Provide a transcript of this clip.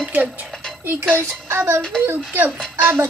Goat. Because I'm a real goat. I'm a